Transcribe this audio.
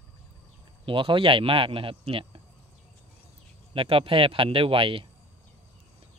หัวเขาใหญ่มากนะครับเนี่ย แล้วก็แพร่พันธุ์ได้ไว